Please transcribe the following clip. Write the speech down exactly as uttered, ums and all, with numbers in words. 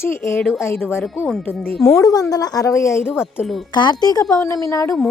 ఏడు ఐదు వరకు ఉంటుంది. మూడు వందల అరవై ఐదు వత్తులు. కార్తీక పౌర్ణమి నాడు.